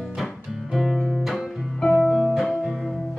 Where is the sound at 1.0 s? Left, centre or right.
Centre.